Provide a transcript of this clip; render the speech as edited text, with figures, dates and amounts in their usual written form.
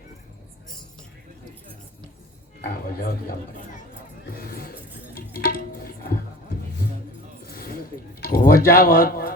આ વજાવત ગામ. વજાવત.